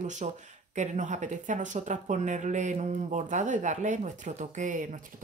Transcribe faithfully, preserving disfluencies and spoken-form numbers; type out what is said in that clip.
Incluso que nos apetece a nosotras ponerle en un bordado y darle nuestro toque, nuestro toque.